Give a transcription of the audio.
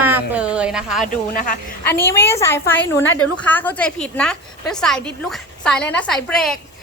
ากเลยนะคะ ดูนะคะ อันนี้ไม่ใช่สายไฟหนูนะ เดี๋ยวลูกค้าเข้าใจผิดนะ เป็นสายดิดลูกสายอะไรนะสายเบรก